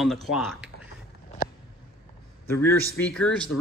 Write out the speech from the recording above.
On the clock. The rear speakers, the